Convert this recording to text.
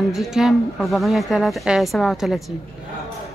دي كام؟ 437.